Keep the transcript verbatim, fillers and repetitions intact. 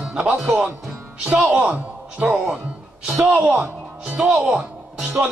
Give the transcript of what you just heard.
На балкон. Что он? Что он? Что он? Что он? Что?